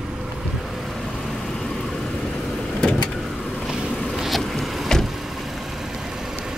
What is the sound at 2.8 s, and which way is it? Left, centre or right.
Vehicle, centre.